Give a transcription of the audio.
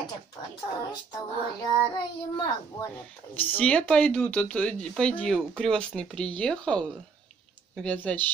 Потому что Валяра и Марго не пойдут. Все пойдут. Вот, пойди, крестный приехал вязать.